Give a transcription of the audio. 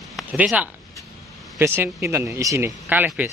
Jadi sak bis pinten isine? Kalih bis.